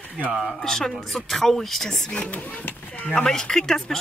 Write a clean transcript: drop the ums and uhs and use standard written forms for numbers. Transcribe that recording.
Ja, bin schon so traurig deswegen. Ja. Aber ich krieg das bestimmt.